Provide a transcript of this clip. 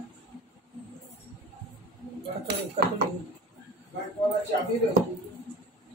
कटोरी कटोरी। बैंक वाला चाबी।